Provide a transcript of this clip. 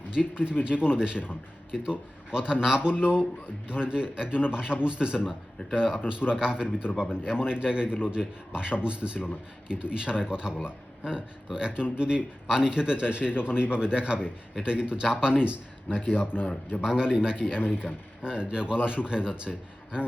যে পৃথিবীর যে কোনো দেশের হন, কিন্তু কথা না বললেও ধরেন যে একজনের ভাষা বুঝতেছেন না, এটা আপনার সূরা কাহাফের ভিতরে পাবেন, এমন এক জায়গায় গেল যে ভাষা বুঝতেছিল না, কিন্তু ইশারায় কথা বলা। হ্যাঁ, তো একজন যদি পানি খেতে চায়, সে যখন এইভাবে দেখাবে, এটা কিন্তু জাপানিজ নাকি আপনার যে বাঙালি নাকি আমেরিকান, হ্যাঁ, যে গলা শুকিয়ে যাচ্ছে, হ্যাঁ।